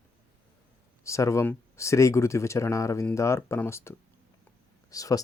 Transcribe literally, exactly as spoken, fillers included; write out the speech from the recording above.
Sarvam Shri Guru దివ్యచరణారవిందార్పణమస్తు. Swasti.